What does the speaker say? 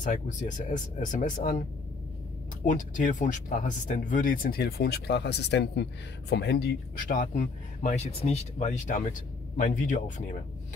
Zeigt uns die SMS an. Und Telefonsprachassistent würde jetzt den Telefonsprachassistenten vom Handy starten. Mache ich jetzt nicht, weil ich damit mein Video aufnehme.